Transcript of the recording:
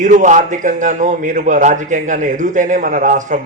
మీరు ఆర్థికంగానో మీరు రాజకీయంగానో ఎదిగితేనే మన రాష్ట్రం.